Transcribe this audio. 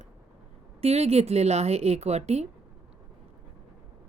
तीळ घेतलेला आहे 1 वाटी.